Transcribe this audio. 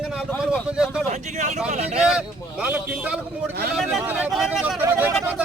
4 రూపాయలు వసూలు చేస్తాడు. సంచికి 4 క్వింటాలకు 3 కిలోలు 2 కిలోలు.